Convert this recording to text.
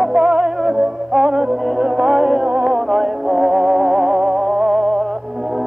Until my own I fall.